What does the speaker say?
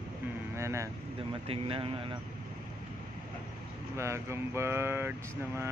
Ayan na, dumating na ang ano, bagong birds naman.